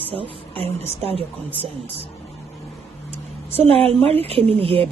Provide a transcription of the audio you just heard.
Myself, I understand your concerns. So Naira Marley came in here.